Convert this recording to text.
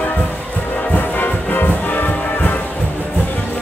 (no speech)